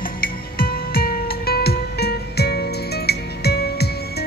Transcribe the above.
(no speech)